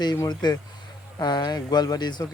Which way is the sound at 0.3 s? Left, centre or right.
Left.